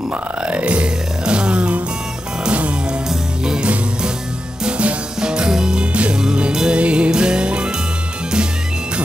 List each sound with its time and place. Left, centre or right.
0.4 s music: right
3.1 s music: centre